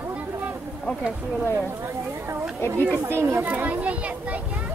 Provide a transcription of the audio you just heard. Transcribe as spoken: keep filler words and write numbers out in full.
Okay, see you later. If you can see me, okay?